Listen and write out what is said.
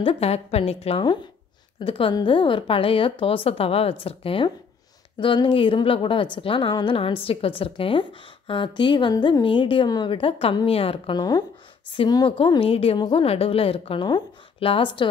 வந்து பேக் பண்ணிக்கலாம். இதுக்கு வந்து ஒரு பழைய தோசை தவா வச்சுருக்கேன். இது வந்து நீங்கள் இரும்பில் கூட வச்சுக்கலாம். நான் வந்து நான்ஸ்டிக் வச்சுருக்கேன். தீ வந்து மீடியமை விட கம்மியாக இருக்கணும். சிம்முக்கும் மீடியமுக்கும் நடுவில் இருக்கணும். லாஸ்ட்டு.